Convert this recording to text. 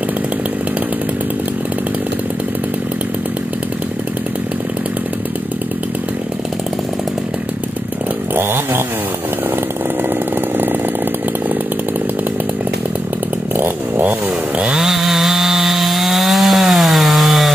(no speech)